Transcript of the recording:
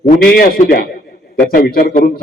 कोणीही असू द्या, त्याचा विचार करून.